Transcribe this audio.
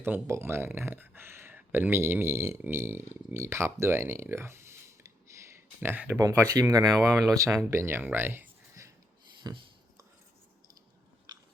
ตรงปกมากนะฮะ เป็นหมีพับด้วยนี่เดี๋ยว นะเดี๋ยวผมขอชิมกันนะว่ามันรสชาติเป็นอย่างไร